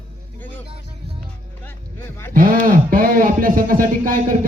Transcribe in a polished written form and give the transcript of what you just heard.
हा, पाहू आपल्या संघासाठी काय करते.